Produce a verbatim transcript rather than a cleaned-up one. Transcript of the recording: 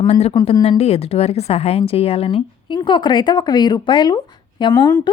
మందికి ఉంటుందండి ఎదుటివారికి సహాయం చేయాలని. ఇంకొకరైతే ఒక వెయ్యి రూపాయలు అమౌంట్.